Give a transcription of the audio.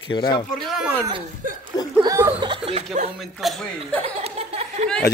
Quebrado. ¿Se aporreó la mano? ¿Y en qué momento fue?